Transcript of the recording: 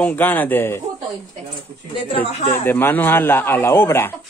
Con ganas de manos a la obra.